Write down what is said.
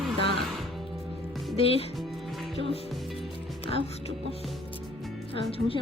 내일 좀 아우 조금 정신.